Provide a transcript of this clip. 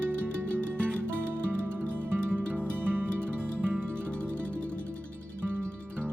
(no speech)